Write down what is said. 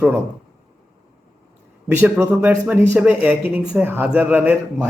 প্রণব। বিশ্বের প্রথম ব্যাটসম্যান হিসেবে এক ইনিংসে 1000 রানের।